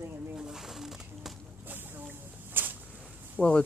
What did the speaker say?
Well,